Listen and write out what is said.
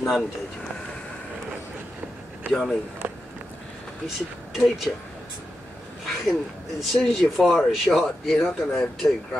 None, teacher. Johnny, he said, teacher, fucking, as soon as you fire a shot, you're not going to have two.